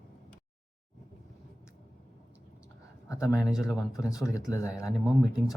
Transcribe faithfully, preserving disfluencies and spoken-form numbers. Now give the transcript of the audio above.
आता मॅनेजरला कॉन्फरन्सवर घेतलं जाईल आणि मग मीटिंग.